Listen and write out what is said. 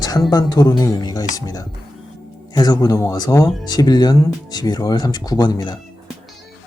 찬반 토론의 의미가 있습니다. 해석으로 넘어가서 11년 11월 39번입니다.